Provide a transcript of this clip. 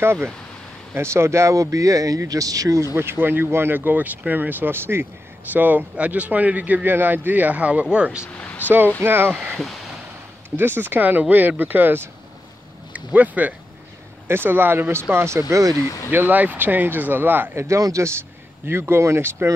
Coven. And so that will be it. And you just choose which one you want to go experience or see. So I just wanted to give you an idea how it works. So now, this is kind of weird because with it, it's a lot of responsibility. Your life changes a lot. It don't just you go and experience.